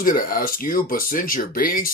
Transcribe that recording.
Gonna ask you, but since you're baiting.